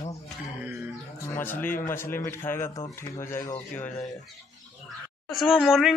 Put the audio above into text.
मछली मीट खाएगा तो ठीक हो जाएगा, ओके हो जाएगा। सुबह मॉर्निंग।